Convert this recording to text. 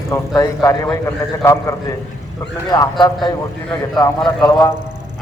संस्था ही कार्यवाही करण्याचे काम करते, तर तुम्ही हातात काही गोष्टी न घेता आम्हाला कळवा.